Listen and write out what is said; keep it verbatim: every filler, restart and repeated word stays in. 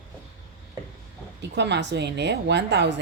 ဒီခွက်မှာဆိုရင်လည်း